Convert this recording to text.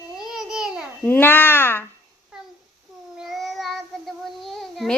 না।